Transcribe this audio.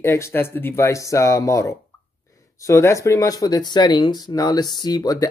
That's the device model. So that's pretty much for the settings. Now let's see what the